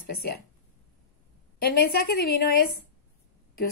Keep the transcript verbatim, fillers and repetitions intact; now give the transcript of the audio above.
Especial. El mensaje divino es que